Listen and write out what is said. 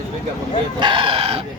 বিজ্ঞাপন দিয়ে।